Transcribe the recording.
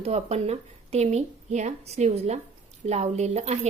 आपण ना, ते मी ह्या स्लीव्जला लावलेलं आहे.